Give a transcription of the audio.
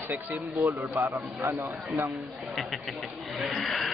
Sex symbol or parang ano ng.